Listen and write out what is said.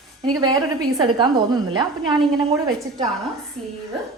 എനിക്ക് വേറൊരു പീസ് എടുക്കാൻ തോന്നുന്നില്ല. അപ്പം ഞാനിങ്ങനെ കൂടെ വെച്ചിട്ടാണ് സ്ലീവ്.